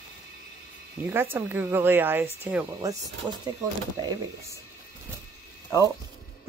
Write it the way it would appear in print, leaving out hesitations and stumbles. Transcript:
You got some googly eyes too, but let's take a look at the babies. Oh.